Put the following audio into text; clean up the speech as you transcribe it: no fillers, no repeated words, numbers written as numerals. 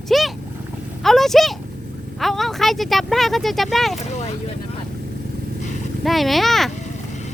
ชิ เอาเลยชิ เอาใครจะจับได้ก็จะจับได้ รวยอยู่นะปัด ได้ไหมอ่ะ?